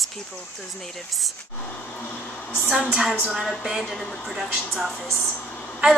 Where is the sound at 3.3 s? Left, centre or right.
Centre.